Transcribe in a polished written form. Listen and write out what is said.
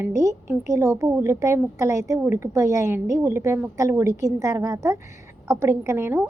ఇంక లోపు ఉల్లిపాయ ముక్కలు అయితే ఉడికిపోయాయండి. ఉల్లిపాయ ముక్కలు ఉడికిన తర్వాత అప్పుడు ఇంకా నేను